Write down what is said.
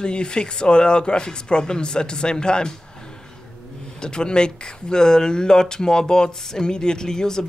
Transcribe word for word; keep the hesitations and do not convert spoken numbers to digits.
Fix all our graphics problems at the same time. That would make a lot more boards immediately usable.